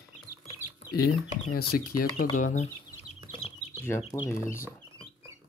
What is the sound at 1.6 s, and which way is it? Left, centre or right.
Speech, left.